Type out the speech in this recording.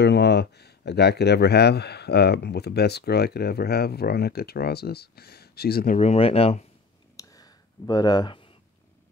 Brother-in-law a guy could ever have, with the best girl I could ever have, Veronica Terrazas. She's in the room right now. But